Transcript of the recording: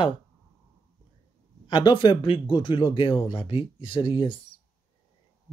I don first bring goat wey no get horn, abi? He said yes.